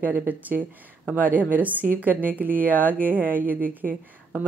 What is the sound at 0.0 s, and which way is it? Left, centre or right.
Speech, right.